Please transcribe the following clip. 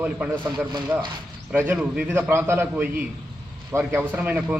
దీపావళి పండుగ సందర్భంగా ప్రజలు వివిధ ప్రాంతాలకు పోయి వారికి అవసరమైన.